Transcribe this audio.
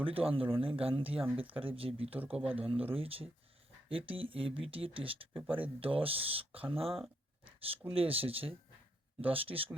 দলিত আন্দোলনে গান্ধী আম্বেদকরের যে বিতর্ক বা দ্বন্দ্ব রয়েছে, এটি এবিটিএ টেস্ট পেপারে 10খানা স্কুলে এসেছে, 10টি স্কুলে।